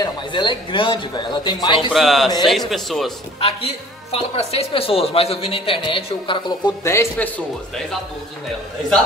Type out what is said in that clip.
Mas ela é grande, velho. Ela tem mais de 5 metros. São pra 6 pessoas. Aqui fala pra 6 pessoas, mas eu vi na internet o cara colocou 10 pessoas, 10 adultos nela. 10